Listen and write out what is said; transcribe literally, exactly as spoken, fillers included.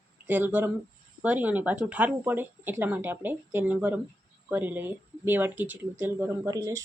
તેલ ગરમ કરી અને પાછું ઠારવું પડે, એટલા માટે આપણે તેલને ગરમ કરી લઈએ. બે વાટકી જેટલું તેલ ગરમ કરી લઈશું.